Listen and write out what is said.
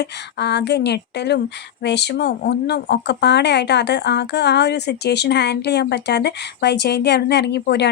ആകെ ഞെട്ടലും വിഷമവും ഒന്നും ഒക്കെപ്പാടെയായിട്ട് അത് ആകെ ആ ഒരു സിറ്റുവേഷൻ ഹാൻഡിൽ ചെയ്യാൻ പറ്റാതെ വൈജയന്തി അവിടെ നിന്ന് ഇറങ്ങി പോരുകയാണ്.